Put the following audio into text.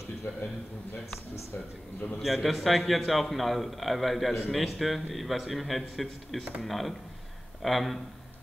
Steht ja n.next ist Head. Und wenn man Ja, das zeigt jetzt auf null, weil das nächste, was im Head sitzt, ist null.